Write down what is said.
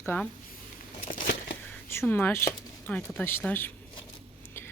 Şunlar arkadaşlar.